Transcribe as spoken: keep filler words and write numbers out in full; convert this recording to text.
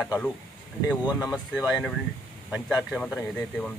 కలు అంటే ఓం నమ శివాయ అనేటువంటి పంచాక్షర మంత్రం ఏదైతే ఉందో.